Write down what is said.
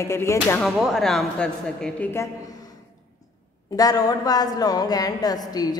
के लिए जहाँ वो आराम कर सके, ठीक है। The road was long and dusty.